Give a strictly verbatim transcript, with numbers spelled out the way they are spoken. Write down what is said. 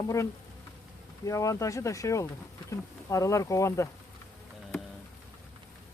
Yağmurun bir avantajı da şey oldu. Bütün arılar kovanda. Ee,